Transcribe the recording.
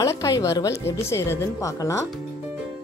வாழைக்காய் வறுவல் எப்படி செய்கிறதுன்னு பார்க்கலாம்.